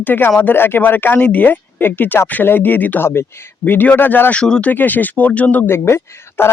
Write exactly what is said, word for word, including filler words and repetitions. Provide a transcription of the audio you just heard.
থেকে আমাদের একেবারে কানি দিয়ে একটি চাপ সেলাই দিয়ে দিতে হবে। ভিডিওটা যারা শুরু থেকে শেষ পর্যন্ত দেখবে তারা।